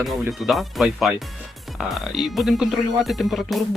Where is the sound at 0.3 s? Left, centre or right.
Centre.